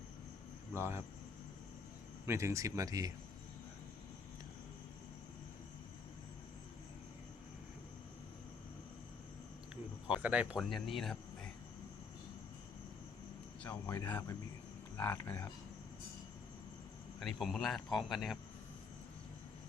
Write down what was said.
เรียบร้อยครับ ไม่ถึง10 นาที ขอก็ได้ผลอย่างนี้นะครับ เจ้าหอยทากไปมีลาดไปนะครับ อันนี้ผมเพิ่งลาดพร้อมกันนะครับ